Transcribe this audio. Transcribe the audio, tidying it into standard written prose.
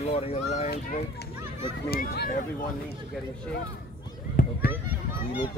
Lauderhill Lions Week, which means everyone needs to get in shape. Okay, we need to.